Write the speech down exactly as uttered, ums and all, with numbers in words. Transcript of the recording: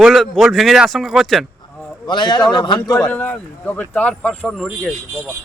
Pole pole ভেঙে যাওয়ার আশঙ্কা করছেন? বলা যায় না, ভাঙতেও পারে। তবে তার ফার সব নড়ি গেছে বাবা।